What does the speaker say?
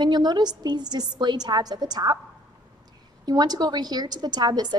Then you'll notice these display tabs at the top. You want to go over here to the tab that says